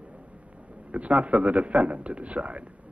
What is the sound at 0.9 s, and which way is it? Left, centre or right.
A man's voice, right.